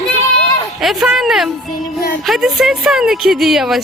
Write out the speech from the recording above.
Efendim. Hadi sev sen de kediyi yavaş.